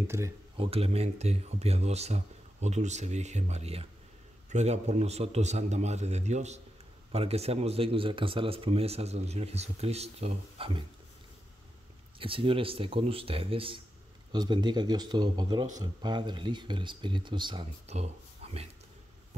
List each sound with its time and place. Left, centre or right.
0.0 s speech: centre
0.6 s speech: right
12.2 s speech: right